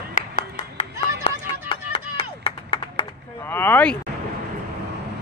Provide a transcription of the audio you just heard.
All right.